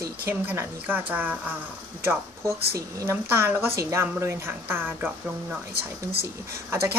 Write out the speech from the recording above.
สีเข้มขนาดนี้ก็อาจจะ drop พวกสีน้ำตาลแล้วก็สีดำบริเวณหางตา drop ลงหน่อยใช้เป็นสี อาจจะแค่